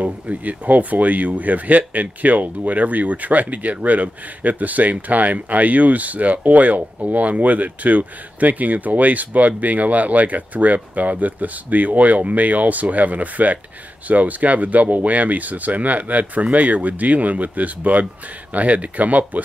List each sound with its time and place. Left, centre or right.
0.0 s speech: right